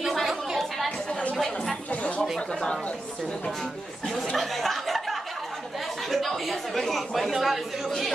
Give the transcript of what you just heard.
Think about synagogues. But he's not a Jew.